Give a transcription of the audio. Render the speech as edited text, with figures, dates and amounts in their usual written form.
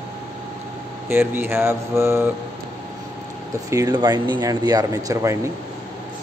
Here we have the field winding and the armature winding.